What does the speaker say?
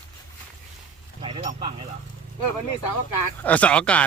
ใส่ได้สองฝั่งเลยเหรอ เออมันมีเสาอากาศ เสาอากาศ